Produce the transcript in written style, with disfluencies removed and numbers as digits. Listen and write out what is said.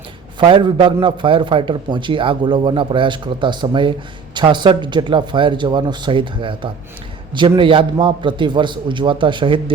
Fire વિભાગના fire fighter પહોંચી આગ ઓલવવાના પ્રયાસ કરતા સમયે 66 જેટલા ફાયર જવાનો શહીદ થયા હતા, જેમને યાદમાં પ્રતિવર્ષ ઉજવાતા શહીદ.